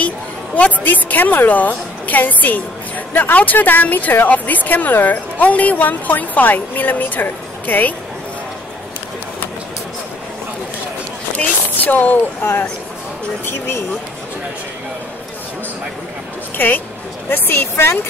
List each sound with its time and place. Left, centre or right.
0.6 s speech: left
11.3 s speech: left
13.5 s speech: left
16.5 s a woman's voice: left